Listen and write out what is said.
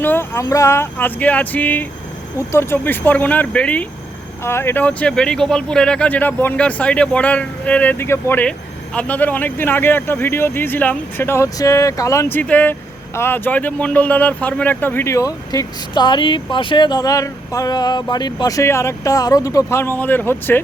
আমরা আজকে আছি উত্তর 24 পরগনার বেড়ি। এটা হচ্ছে বেড়ি গোপালপুর এলাকা, যেটা বনগাঁর সাইডে বর্ডারের এদিকে পড়ে। আপনাদের অনেক দিন আগে একটা ভিডিও দিয়েছিলাম, সেটা হচ্ছে কালাঞ্চিতে জয়দেব মণ্ডল দাদার ফার্মের একটা ভিডিও। ঠিক তারই পাশে দাদার বাড়ির পাশেই আরও দুটো ফার্ম আমাদের হচ্ছে।